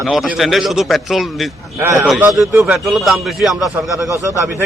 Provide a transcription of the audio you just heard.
মানে অটো স্ট্যান্ডে শুধু পেট্রোল। হ্যাঁ, আমরা যেহেতু পেট্রোলের দাম বেশি, আমরা সরকারের কাছে দাবি।